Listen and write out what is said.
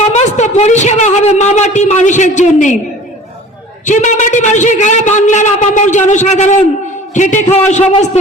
সমস্ত পরিষেবা হবে মামাটি মানুষের জন্যে। সে মামাটি মানুষের কারা? বাংলার আপামর জনসাধারণ, খেটে খাওয়া সমস্ত।